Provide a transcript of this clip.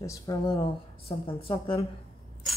Just for a little something something.